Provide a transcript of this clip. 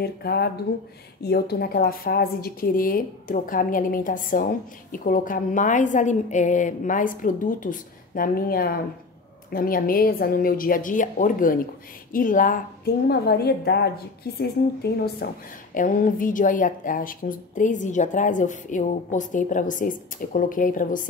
Mercado e eu tô naquela fase de querer trocar minha alimentação e colocar mais produtos na minha mesa, no meu dia a dia, orgânico. E lá tem uma variedade que vocês não têm noção. É um vídeo aí, acho que uns 3 vídeos atrás, eu postei pra vocês, eu coloquei aí pra vocês.